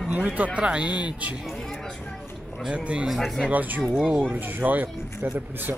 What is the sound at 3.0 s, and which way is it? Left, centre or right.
Speech, centre.